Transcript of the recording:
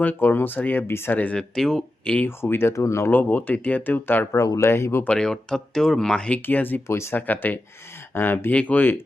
কৰ্মচাৰীয়ে বিচাৰে যে তেওঁ এই সুবিধাটো নল'ব, তেতিয়া তেওঁ তাৰ পৰা ওলাই আহিব পাৰে। অৰ্থাৎ তেওঁৰ মাহেকীয়া যি পইচা কাটে, বিশেষকৈ।